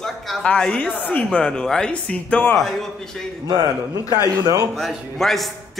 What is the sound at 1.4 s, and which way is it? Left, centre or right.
Speech, centre.